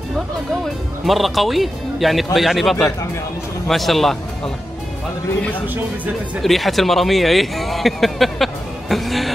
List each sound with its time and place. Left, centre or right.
1.0 s a man's voice: centre
6.4 s speech: centre